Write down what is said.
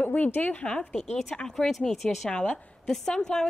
But we do have the Eta Aquariid meteor shower, the Sunflower